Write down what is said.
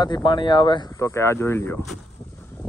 પાણી આવે તો કે આ જોઈ લ્યો.